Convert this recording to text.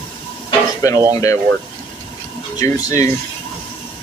It's been a long day at work. Juicy.